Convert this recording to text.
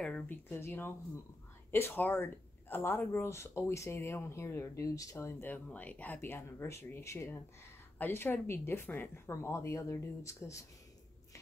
Because, you know, it's hard. A lot of girls always say they don't hear their dudes telling them, like, happy anniversary and shit. And I just try to be different from all the other dudes because